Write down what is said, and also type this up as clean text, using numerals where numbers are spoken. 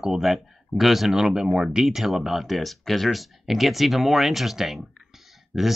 That goes in a little bit more detail about this because it gets even more interesting. This